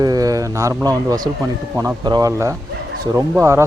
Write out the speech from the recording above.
நார்மலாக வந்து வசூல் பண்ணிட்டு போனால் பரவாயில்ல. ஸோ ரொம்ப.